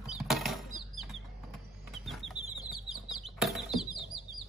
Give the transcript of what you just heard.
(no speech)